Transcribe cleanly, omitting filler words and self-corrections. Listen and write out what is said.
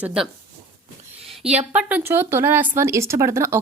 చూద్దాం. ఎప్పటి నుంచో తులరాశి వారిని ఇష్టపడుతున్న.